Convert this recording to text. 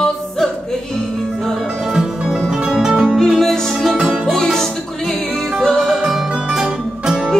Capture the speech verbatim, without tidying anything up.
Rosa caída, mesmo depois de colhida.